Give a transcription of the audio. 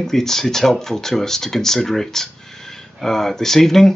It's helpful to us to consider it this evening.